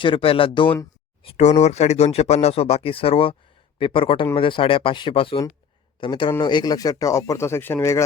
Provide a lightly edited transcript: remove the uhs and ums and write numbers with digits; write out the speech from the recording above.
100 रुपयाला दोन. Stone work sari 250 व बाकी सर्व पेपर कॉटनमध्ये साड्या 500पासून. तर मित्रांनो, एक लक्षात ठेवा, ऑफरचा सेक्शन वेगळा.